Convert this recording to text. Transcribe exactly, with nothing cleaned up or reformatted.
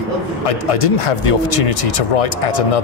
I, I didn't have the opportunity to write at another.